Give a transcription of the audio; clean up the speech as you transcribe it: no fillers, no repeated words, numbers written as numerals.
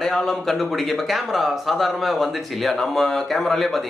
அடையாளம் கண்டுபிடிக்க இப்ப கேமரா சாதாரணமா வந்துச்சு இல்லையா? நம்ம கேமராலே பாத்தீங்கன்னா.